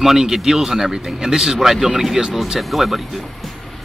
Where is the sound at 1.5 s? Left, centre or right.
Centre.